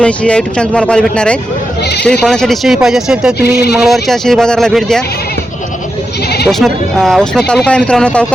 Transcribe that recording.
या YouTube channel तुम्हाला पाहायला भेटणार आहे. शेळी पाळण्यासाठी शेळी पाहिजे असेल तर तुम्ही मंगळवारच्या शेळी बाजाराला भेट द्या. वसमत तालुका आहे मित्रांनो, तालुका.